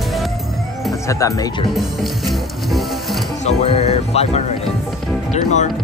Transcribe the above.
Let's hit that major. So we're 500 in. 3 more.